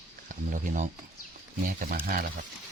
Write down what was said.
ค่ำแล้วพี่น้อง แม่ก็มาหาแล้วครับ